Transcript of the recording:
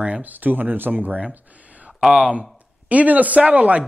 Grams, 200 and some grams. Even a satellite.